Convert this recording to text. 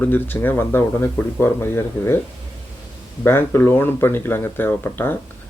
முடிஞ்சிருச்சுங்க. வந்தால் உடனே குடி போகிற மாதிரியே இருக்குது. பேங்க் லோனும் பண்ணிக்கலாங்க தேவைப்பட்டால்.